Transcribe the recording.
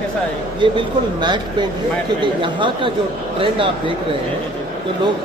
कैसा है? ये बिल्कुल मैट पेंट है, क्योंकि यहाँ का जो ट्रेंड आप देख रहे हैं तो लोग।